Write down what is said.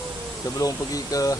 Sebelum pergi ke